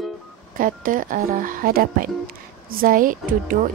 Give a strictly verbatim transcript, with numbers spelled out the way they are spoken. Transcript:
Kata arah hadapan. Zaid duduk.